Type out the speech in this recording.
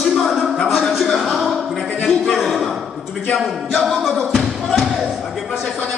Imana hari icyo yahawe Kuna kenye alipewa gukorera Imana, kutumikia Mungu, yagombaga kubikora neza. Angepasha ifanya.